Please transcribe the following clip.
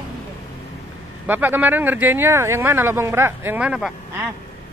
Bapak kemarin ngerjainnya yang mana lubang berat? Yang mana, Pak? Ah.